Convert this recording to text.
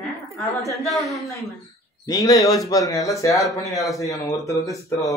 அவன் செஞ்சா ஒண்ணு. நீங்களே யோசிச்சு பாருங்க, எல்லாம் ஷேர் பண்ணி வேலை செய்யணும். ஒருத்தர் வந்து சித்திரவதை.